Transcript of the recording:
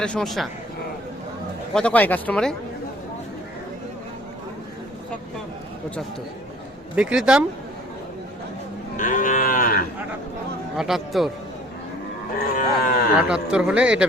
সমস্যা। কত কয় কাস্টমারে? 75। বিক্রির দাম 78। 78 হলে এটা।